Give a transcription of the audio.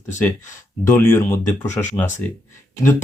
করতেছে, দলীয়র মধ্যে প্রশাসন আছে, কিন্তু।